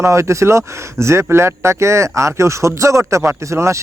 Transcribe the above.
হইতেছিল, যে প্লেয়ারটাকে আর কেউ সহ্য করতে পারতেছিল না।